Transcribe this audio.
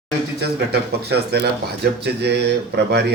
महायुतीचेच घटक पक्ष असलेल्या भाजपचे जे प्रभारी.